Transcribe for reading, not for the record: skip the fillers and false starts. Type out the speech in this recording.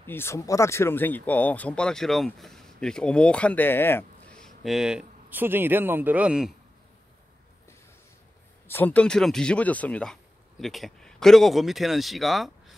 이 손바닥처럼 생기고 손바닥처럼 이렇게 오목한데, 수정이 된 놈들은 손등처럼 뒤집어졌습니다. 이렇게. 그리고 그 밑에는 씨가